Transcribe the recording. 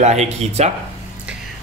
आहे घीचा.